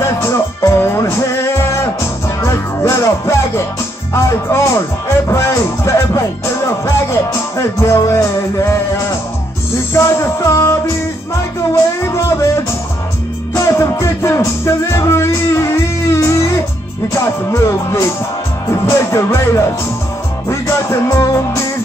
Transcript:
Your own hair. This little faggot, I own airplane, airplane, little faggot is millionaire. You got to solve these microwave ovens, got some kitchen delivery. You got to move these refrigerators. We got to move these.